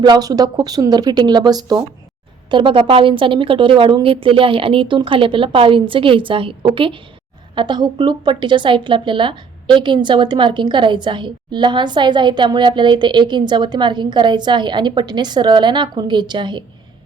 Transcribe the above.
ब्लाऊजसुद्धा खूप सुंदर फिटिंगला बसतो. तर बघा, पाव इंचाने मी कटोरी वाढवून घेतलेली आहे आणि इथून खाली आपल्याला पाव इंच घ्यायचं आहे. ओके, आता हुकलूप पट्टीच्या साईडला आपल्याला 1 इंचावरती मार्किंग करायचं आहे. लहान साईज आहे त्यामुळे आपल्याला इथे 1 इंचावरती मार्किंग करायचं आहे आणि पट्टीने सरळ लाईन आखून घ्यायची आहे.